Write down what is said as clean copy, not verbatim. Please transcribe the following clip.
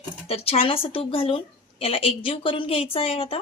तर छान असं तूप घालून याला एकजीव करून घ्यायचं आहे आता.